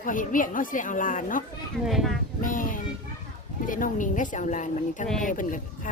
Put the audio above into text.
ค่อยเฮ็ดเวียกเนาะ สิได้เอาหลานเนาะ แม่น แม่น มีแต่น้องนิงได้สิเอาหลาน บัดนี้ทั้งแม่เพิ่นก็ค